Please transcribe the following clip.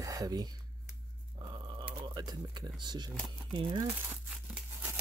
Heavy. I did make an incision here.